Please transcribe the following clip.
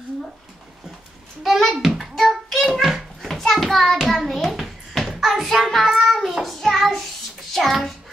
De me dockerna sakadami.